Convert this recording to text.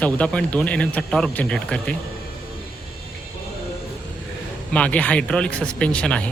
14.2 NMचा torque generate करते. मागे hydraulic suspension आहे.